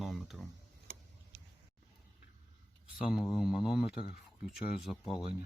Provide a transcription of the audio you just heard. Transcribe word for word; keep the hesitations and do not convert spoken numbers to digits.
Манометром. Встановив манометр, включаю запалення.